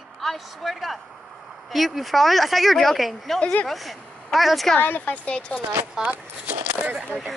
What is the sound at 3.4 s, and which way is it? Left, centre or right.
Speech, left.